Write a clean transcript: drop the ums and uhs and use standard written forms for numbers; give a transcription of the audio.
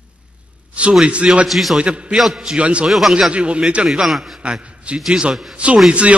数理资优班举手一下，不要举完手又放下去，我没叫你放啊！来，举手，数理资优。